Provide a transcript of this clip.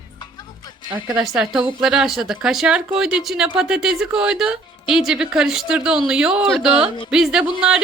Arkadaşlar tavukları haşladı. Kaşar koydu içine, patatesi koydu. İyice bir karıştırdı onu, yoğurdu. Biz de bunlar.